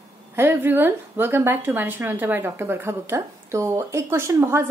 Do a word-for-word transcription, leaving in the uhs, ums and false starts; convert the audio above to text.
Hello everyone, welcome back to Management Mantra by Doctor Barkha Gupta. तो एक question बहुत।